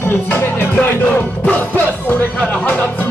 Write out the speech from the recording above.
見つめてプライドバスバス俺から放つ。